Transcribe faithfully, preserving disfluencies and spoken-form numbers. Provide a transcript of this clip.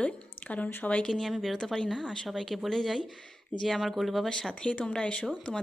কারণ সবাইকে নিয়ে আমি বেরোতে পারি না, আর সবাইকে বলে যাই যে আমার গোলু বাবার সাথেই তোমরা এসো, তোমাদের।